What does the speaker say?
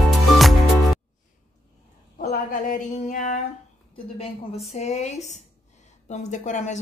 Olá, galerinha! Tudo bem com vocês? Vamos decorar mais